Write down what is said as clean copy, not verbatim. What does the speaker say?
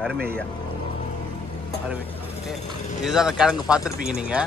அருமை ஐயா, அருமை. ஓகே, இதுதான் அந்த கிழங்கு பார்த்துருப்பீங்க நீங்கள்.